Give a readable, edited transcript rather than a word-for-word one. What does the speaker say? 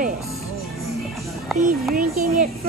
He's drinking it.